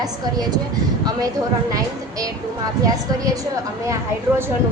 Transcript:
કરીએ છીએ. અમે ધોરણ 9th A2માં અભ્યાસ કરીએ છીએ. અમે આ હાઇડ્રોજન.